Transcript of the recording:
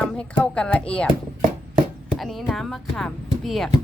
ำให้เข้ากันละเอียด อันนี้น้ำมะขามเปียก